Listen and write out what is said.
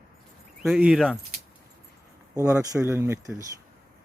Ve İran olarak söylenmektedir.